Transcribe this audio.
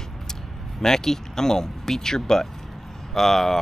Mackie, I'm going to beat your butt.